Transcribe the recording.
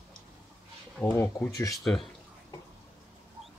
Ovo kućište.